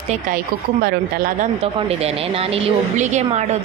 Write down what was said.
ಸೌತೆಕಾಯಿ, ಕುಕುಂಬರ್ ಉಂಟಲ್ಲ, ಅದನ್ನು ತಗೊಂಡಿದ್ದೇನೆ. ನಾನಿಲ್ಲಿ ಒಬ್ಬಳಿಗೆ ಮಾಡೋದು.